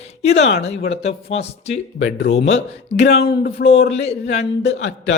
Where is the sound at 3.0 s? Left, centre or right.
Left.